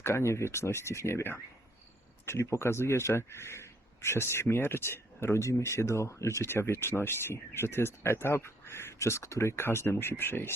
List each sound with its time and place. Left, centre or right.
0.0 s speech: left